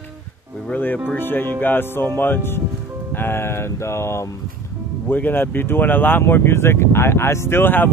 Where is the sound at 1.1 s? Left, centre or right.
Left.